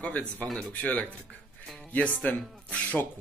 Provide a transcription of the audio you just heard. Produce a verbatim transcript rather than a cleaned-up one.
Kowiec zwany Luxio Elektryk. Jestem w szoku.